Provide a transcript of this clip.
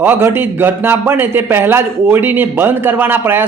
અઘટિત ઘટના બને તે પહેલા જ ઓરડીને બંધ કરવાના પ્રયાસ.